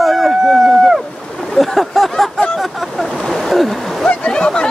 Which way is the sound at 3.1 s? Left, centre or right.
Centre.